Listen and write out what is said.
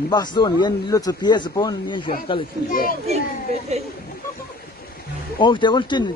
Nb'aj tzun, yen lutz pieza pon, yen xwajkal. Onk te jun txin.